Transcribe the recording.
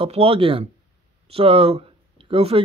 A plug-in. So go figure.